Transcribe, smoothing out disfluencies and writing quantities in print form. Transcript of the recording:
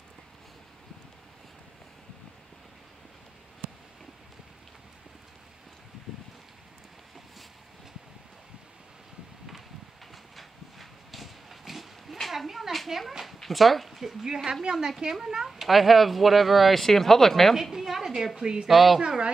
You have me on that camera? I'm sorry? Do you have me on that camera now? I have whatever I see in public, ma'am. Take me out of there, please. That is not right.